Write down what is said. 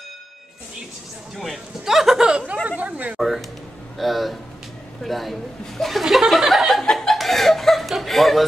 You just do it. Stop! Don't record me. 4, 9. What was